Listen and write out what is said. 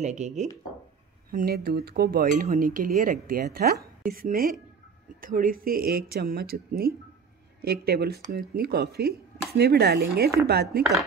लगेगी। हमने दूध को बॉईल होने के लिए रख दिया था। इसमें थोड़ी सी 1 चम्मच उतनी, 1 टेबलस्पून उतनी कॉफ़ी इसमें भी डालेंगे, फिर बाद में कप।